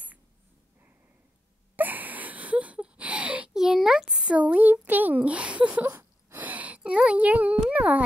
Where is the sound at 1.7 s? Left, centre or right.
Right; by 4.3 s centre.